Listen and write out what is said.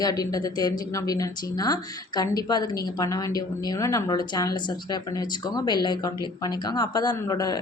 அப்படின்றத தெரிஞ்சுக்கணும் அப்படின்னு நினச்சிங்கன்னா கண்டிப்பாக அதுக்கு நீங்கள் பண்ண வேண்டிய ஒன்றே ஒன்று, நம்மளோட சேனலை சப்ஸ்கிரைப் பண்ணி வச்சுக்கோங்க, bell icon click பண்ணிக்கோங்க. அப்போ தான் நம்மளோட.